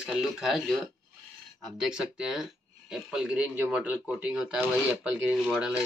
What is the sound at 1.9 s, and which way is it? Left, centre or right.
Speech, centre.